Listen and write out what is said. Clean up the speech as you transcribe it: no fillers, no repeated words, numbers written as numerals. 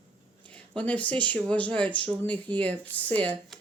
Вони все ще вважають, що в них є все.